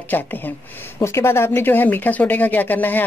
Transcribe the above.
चाहते हैं। उसके बाद आपने जो है मीठा सोडे का क्या करना है,